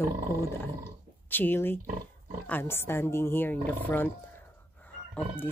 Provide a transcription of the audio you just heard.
So cold and chilly. I'm standing here in the front of this.